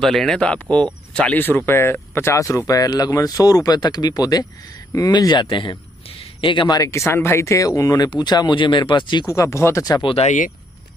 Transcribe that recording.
लेने तो आपको 40 रुपये, 50 रुपये, लगभग 100 रुपये तक भी पौधे मिल जाते हैं। एक हमारे किसान भाई थे, उन्होंने पूछा मुझे, मेरे पास चीकू का बहुत अच्छा पौधा है ये।